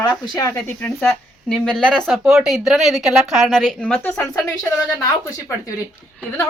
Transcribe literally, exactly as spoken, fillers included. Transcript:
ಭಾಳ ಖುಷಿ ಆಗೈತಿ ಫ್ರೆಂಡ್ಸ. ನಿಮ್ಮೆಲ್ಲರ ಸಪೋರ್ಟ್ ಇದ್ರೇ ಇದಕ್ಕೆಲ್ಲ ಕಾರಣ ರೀ. ಮತ್ತು ಸಣ್ಣ ಸಣ್ಣ ವಿಷಯದೊಳಗೆ ನಾವು ಖುಷಿ ಪಡ್ತೀವಿ ರೀ ಇದನ್ನ.